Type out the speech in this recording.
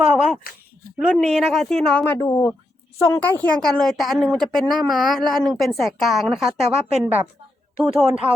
บอกว่า รุ่นนี้นะคะ ที่น้องมาดูทรงใกล้เคียงกันเลย แต่อันนึงมันจะเป็นหน้าม้า และอันนึงเป็นแสกกลางนะคะ แต่ว่าเป็นแบบ two-tone เทา